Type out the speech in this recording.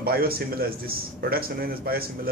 Biosimilars. These products are known as biosimilars.